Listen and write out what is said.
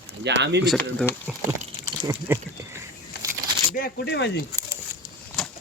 म्हणजे आम्ही मित्र. बॅग कुठे माझी?